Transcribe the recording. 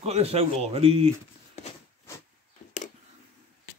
Got this out already.